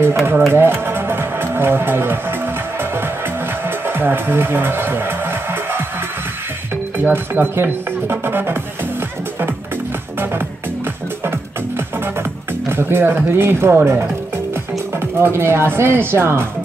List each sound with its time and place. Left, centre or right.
0.1 s speech: right
0.5 s music: right
3.8 s speech: right
7.0 s speech: right
12.6 s speech: right
15.1 s speech: right